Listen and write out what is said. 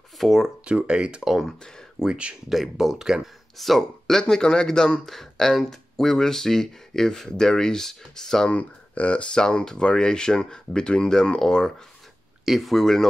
4 to 8 ohm, which they both can. So let me connect them and we will see if there is some sound variation between them, or if we will